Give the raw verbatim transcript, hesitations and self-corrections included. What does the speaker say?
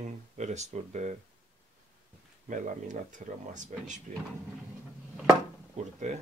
Resturi de melaminat rămas pe aici prin curte.